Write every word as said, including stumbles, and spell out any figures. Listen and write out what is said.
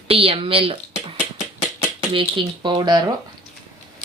M L baking powder.